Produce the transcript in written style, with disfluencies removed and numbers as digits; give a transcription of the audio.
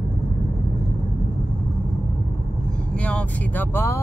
اليوم في ضباب.